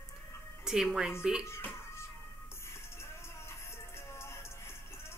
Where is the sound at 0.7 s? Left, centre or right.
Centre.